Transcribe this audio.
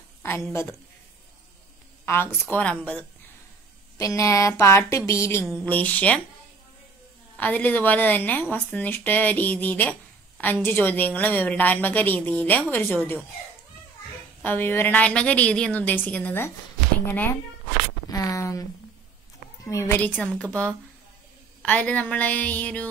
50, ആകെ സ്കോർ 50. പിന്നെ പാർട്ട് ബിയിൽ ഇംഗ്ലീഷ്, അതിലിതുപോലെ തന്നെ വസ്തുനിഷ്ഠ രീതിയിൽ 5 ചോദ്യങ്ങൾ, വിവരണാത്മക രീതിയിൽ ഒരു ചോദ്യവും. വിവരണാത്മക രീതി എന്ന് ഉദ്ദേശിക്കുന്നത് ഇങ്ങനെ വിവരിച്ച് നമുക്കിപ്പോൾ അതിൽ നമ്മൾ ഈ ഒരു